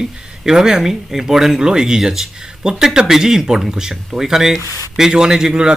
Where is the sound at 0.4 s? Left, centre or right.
Centre.